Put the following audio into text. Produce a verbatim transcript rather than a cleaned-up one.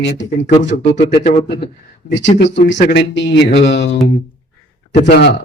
या ठिकाणी करू शकतो. तर त्याच्याबद्दल निश्चितच तुम्ही सगळ्यांनी अं, त्याचा.